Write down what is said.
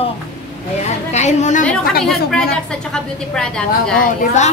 Ayan, kain muna. Meron kami health products at saka beauty products, guys. Wow, Oh, di ba?